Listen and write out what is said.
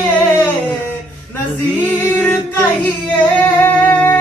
नजीर कहिए।